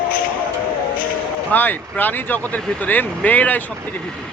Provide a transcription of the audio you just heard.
ভাই, প্রাণী জগতের ভিতরে মেয়েরাই সব থেকে ভীতু।